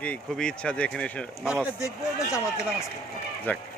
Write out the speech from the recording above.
কি খুবই ইচ্ছা যে এখানে এসে নামাজ দেখবো এবং জামাতে নামাজ পড়বো। যাক।